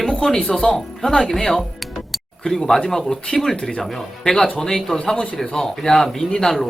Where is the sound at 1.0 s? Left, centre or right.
Centre.